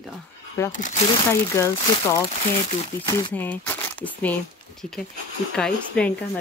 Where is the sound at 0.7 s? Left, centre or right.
Left.